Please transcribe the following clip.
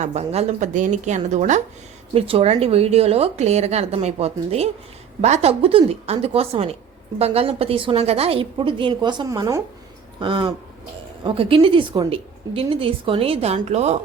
బంగాళదుంప దేనికి అన్నది కూడా మీరు చూడండి, వీడియోలో క్లియర్గా అర్థమైపోతుంది. బాగా తగ్గుతుంది అందుకోసమని బంగాళదుంప తీసుకున్నాం కదా. ఇప్పుడు దీనికోసం మనం ఒక గిన్నె తీసుకోండి. గిన్నె తీసుకొని దాంట్లో